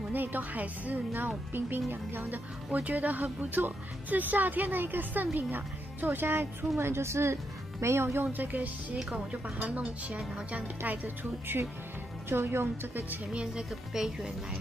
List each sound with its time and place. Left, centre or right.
0.1 s a woman's voice: right
1.5 s a woman's voice: right
2.7 s a woman's voice: right
6.8 s a woman's voice: right
8.3 s speech: right
12.3 s a woman's voice: right
13.3 s a woman's voice: right